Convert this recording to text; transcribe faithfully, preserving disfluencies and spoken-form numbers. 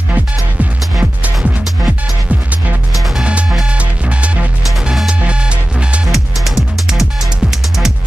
(no speech)